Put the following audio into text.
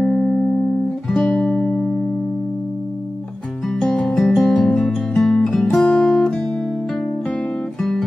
(no speech)